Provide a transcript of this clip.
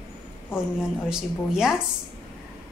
Onion or sibuyas.